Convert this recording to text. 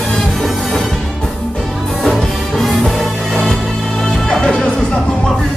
Quer ver Jesus na tua vida?